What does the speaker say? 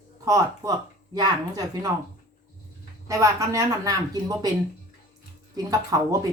ทอดพวกย่างจ้ะพี่น้อง แต่ว่ากับแนวน้ำๆกินบ่เป็น กินกับเขาวบ่เป็น